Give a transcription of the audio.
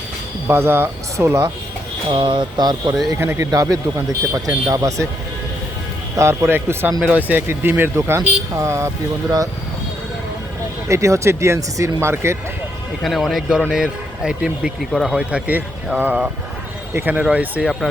বাজা ছোলা, তারপরে এখানে একটি ডাবের দোকান দেখতে পাচ্ছেন, ডাব আছে। তারপরে একটু সামনে রয়েছে একটি ডিমের দোকান। প্রিয় বন্ধুরা, এটি হচ্ছে ডিএনসিসির মার্কেট। এখানে অনেক ধরনের আইটেম বিক্রি করা হয়ে থাকে। এখানে রয়েছে আপনার।